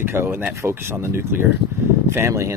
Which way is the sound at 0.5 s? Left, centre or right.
Right.